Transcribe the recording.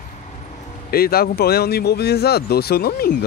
Ele tava com problema no imobilizador, se eu não me engano.